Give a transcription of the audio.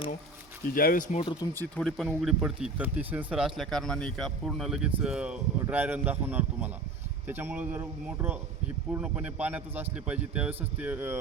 की ज्यावेळेस मोटर तुमची थोडी पण उघडी पडती तर ती सेन्सर असल्या कारणाने का पूर्ण लगेच ड्राय रन दाखवणार तुम्हाला. त्याच्यामुळं जर मोटर ही पूर्णपणे पाण्यातच असली पाहिजे, त्यावेळेसच ते.